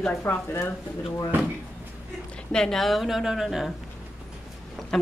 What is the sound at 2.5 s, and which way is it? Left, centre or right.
Speech, centre.